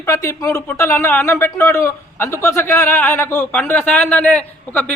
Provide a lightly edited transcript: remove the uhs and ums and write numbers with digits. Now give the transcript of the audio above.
ప్రతి 3 పుట్టలు అన్నం పెట్టినోడు. అందుకోసం ఆయనకు పండుగ సాయాన్ని ఒక.